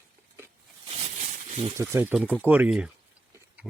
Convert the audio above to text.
Ну, це цей тонкокорій.